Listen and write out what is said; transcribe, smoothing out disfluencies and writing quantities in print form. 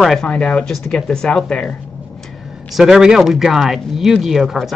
I find out, just to get this out there. So there we go. We've got Yu-Gi-Oh cards.